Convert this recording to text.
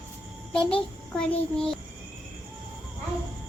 Baby, calling me.